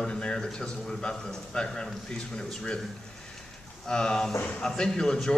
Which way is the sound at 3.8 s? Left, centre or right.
Centre.